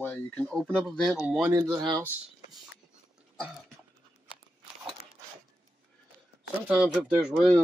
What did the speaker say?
You can open up a vent on one end of the house. Sometimes if there's room,